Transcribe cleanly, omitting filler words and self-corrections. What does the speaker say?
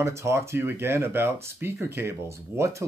I want to talk to you again about speaker cables, what to